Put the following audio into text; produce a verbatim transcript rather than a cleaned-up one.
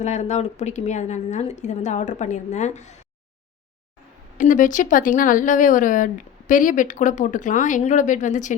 இதெல்லாம் இருந்தால் அவனுக்கு பிடிக்குமே, அதனால தான் இதை வந்து ஆர்டர் பண்ணியிருந்தேன். இந்த பெட்ஷீட் பார்த்திங்கன்னா நல்லாவே ஒரு பெரிய பெட் கூட போட்டுக்கலாம். எங்களோட பெட் வந்து சின்ன.